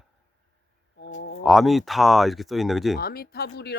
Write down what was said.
아미타 이렇게 써 있네, 그지? 아미타불이라.